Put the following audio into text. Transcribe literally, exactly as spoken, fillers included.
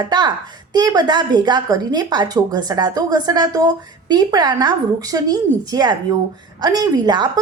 હતા તે બધા ભેગા કરીને પાછો ઘસડાતો ઘસડાતો પીપળાના વૃક્ષની નીચે આવ્યો અને વિલાપ.